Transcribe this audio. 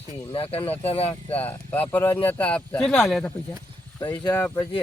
નાકા નતા નાખતા, વાપરવા જ નતા આપતા. કેટલા આલ્યા હતા પૈસા? પૈસા પછી.